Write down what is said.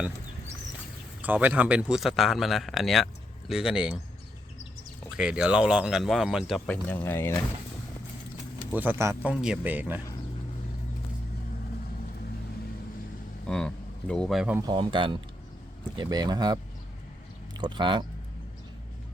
เขาไปทำเป็น push start มานะ อันเนี้ยรื้อกันเอง โอเค เดี๋ยวเราลองกันว่ามันจะเป็นยังไงนะ push start ต้องเหยียบเบรกนะ ดูไปพร้อมๆกัน เหยียบเบรกนะครับ กดค้าง